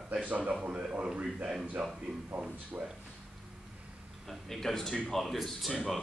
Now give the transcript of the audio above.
They've signed up on a route that ends up in Parliament Square. It goes to Parliament Square.